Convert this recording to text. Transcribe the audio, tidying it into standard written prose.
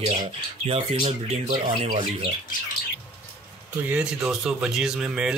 गया है या फीमेल ब्रीडिंग पर आने वाली है। तो ये थी दोस्तों बजीज़ में मेल।